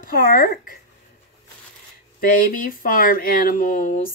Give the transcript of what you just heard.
Park. Baby farm animals.